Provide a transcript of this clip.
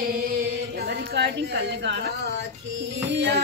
Recording कर ले गाना।